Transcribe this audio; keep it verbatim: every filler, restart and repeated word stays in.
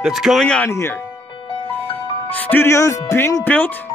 that's going on here. Studios being built.